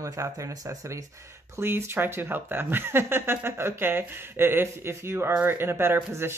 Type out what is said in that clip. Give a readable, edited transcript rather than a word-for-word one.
Without their necessities. Please try to help them. Okay? If you are in a better position.